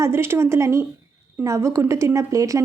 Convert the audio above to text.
అదృష్టవంతులని నవ్వుకుంటూ తిన్న ప్లేట్లని.